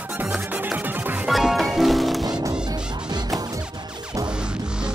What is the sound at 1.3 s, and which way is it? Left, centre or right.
Music, centre.